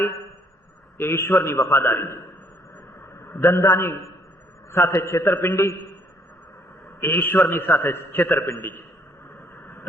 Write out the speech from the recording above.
એ ઈશ્વરની વફાદારી છે. ધંધાની સાથે છેતરપિંડી એ ઈશ્વરની સાથે છેતરપિંડી છે.